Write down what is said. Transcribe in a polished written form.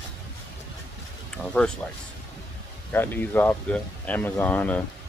First lights. Got these off the Amazon.